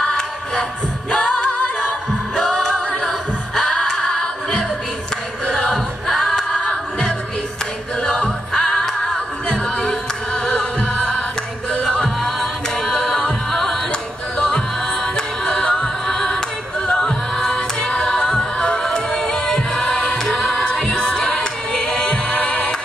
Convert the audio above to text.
That. No, no, no, no. I will never be thank the Lord. I will never be thank the Lord. I will never be thank the Lord. Thank the Lord. Thank the Lord. Thank the Lord. Thank the Lord. Thank the Lord. Thank the Lord. Taste it.